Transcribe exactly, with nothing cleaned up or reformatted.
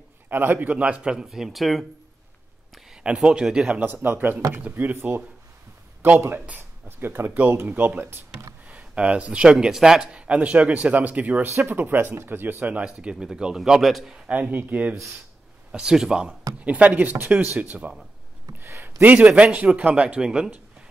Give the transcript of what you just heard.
And I hope you've got a nice present for him too. And fortunately, they did have another, another present, which was a beautiful goblet, a kind of golden goblet. Uh, so the shogun gets that, and the shogun says, I must give you a reciprocal present because you're so nice to give me the golden goblet. And he gives a suit of armor. In fact, he gives two suits of armor. These eventually would come back to England.